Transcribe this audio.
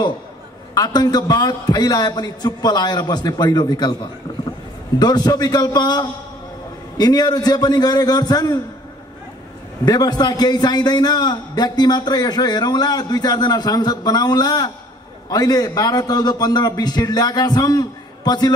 आतंकवाद फैलाए पनि चुप्प लाएर बस्ने पहिलो विकल्प। दोस्रो विकल्प, यिनीहरू जे पनि गरे गर्छन्, व्यवस्था केही चाहिँदैन, व्यक्ति मात्र यसो हेरौँला, दुई चारजना सांसद बनाउँला, अहिले 12, 14, 15, 20 सिट ल्याएका छौँ, पछिल्लो।